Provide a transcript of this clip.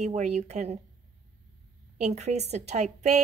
Where you can increase the typeface.